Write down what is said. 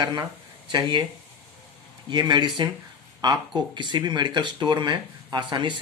करना चाहिए। ये मेडिसिन आपको किसी भी मेडिकल स्टोर में आसानी से।